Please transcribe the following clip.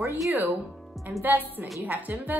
For you, investment. You have to invest.